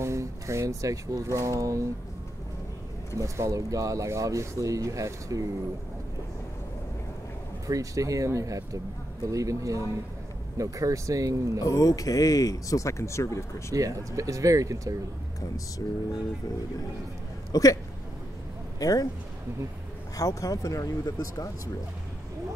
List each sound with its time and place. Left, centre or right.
0.0 s speech: right
3.2 s speech: right
7.6 s speech: right
11.6 s speech: left
13.7 s speech: right
15.8 s speech: left
17.5 s speech: left
18.8 s a man's voice: left
20.2 s speech: left